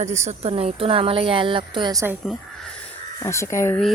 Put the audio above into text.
दिसत पण नाही. इथून आम्हाला यायला लागतो या साईडने. असे काय.